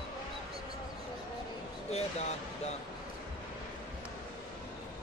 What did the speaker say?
Da, da.